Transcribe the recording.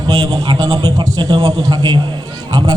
এবং 98%-এর মতো থাকে। আমরা।